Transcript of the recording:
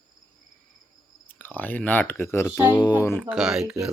काय नाटक करतो न काय कर.